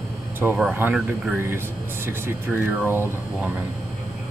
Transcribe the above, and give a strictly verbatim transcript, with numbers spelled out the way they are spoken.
It's over a hundred degrees, sixty-three year old woman.